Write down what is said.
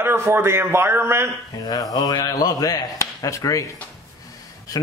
Better for the environment. Yeah, oh yeah, I love that. That's great. So